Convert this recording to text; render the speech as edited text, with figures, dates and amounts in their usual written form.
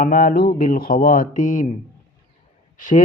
আমালু বিল খাওয়াতিম।